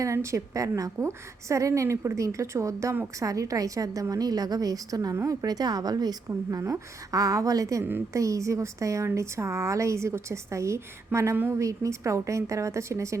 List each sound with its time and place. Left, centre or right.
0.0 s a woman's voice: right
6.2 s a woman's voice: right